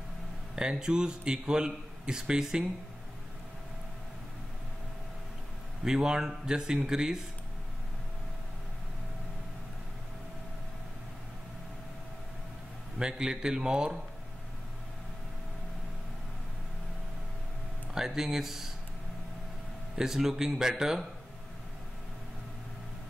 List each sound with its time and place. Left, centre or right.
0.6 s a man's voice: centre
5.9 s a man's voice: centre
13.0 s a man's voice: centre
17.9 s a man's voice: centre
20.0 s a man's voice: centre